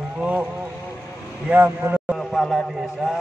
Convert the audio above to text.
Ibu yang belum kepala desa.